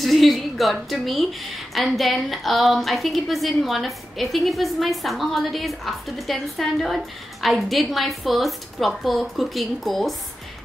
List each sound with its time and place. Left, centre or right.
0.0 s a woman's voice: centre